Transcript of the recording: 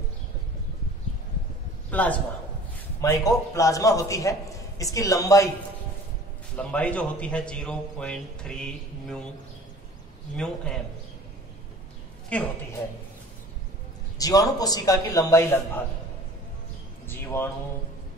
Plasma, mycoplasma होती है। इसकी लंबाई जो होती है 0.3 म्यू एम की होती है। जीवाणु कोशिका की लंबाई लगभग, जीवाणु।